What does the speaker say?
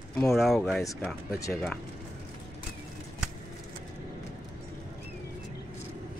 मोड़ा होगा इसका बच्चे का।